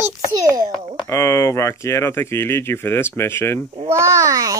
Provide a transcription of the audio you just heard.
Me too. Oh, Rocky, I don't think we need you for this mission. Why?